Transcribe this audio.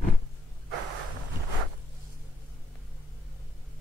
(no speech)